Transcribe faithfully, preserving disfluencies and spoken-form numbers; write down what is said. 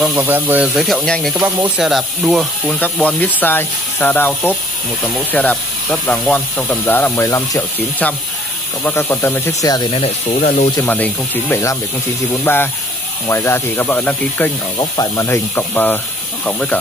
Vâng, và em vừa giới thiệu nhanh đến các bác mẫu xe đạp đua full carbon mid-size Shadow Top, một mẫu xe đạp rất là ngon trong tầm giá là mười lăm triệu chín trăm. Các bác các quan tâm đến chiếc xe thì liên hệ số Zalo trên màn hình không chín bảy năm bảy không chín chín bốn ba. Ngoài ra thì các bạn đăng ký kênh ở góc phải màn hình cộng và cộng với cả.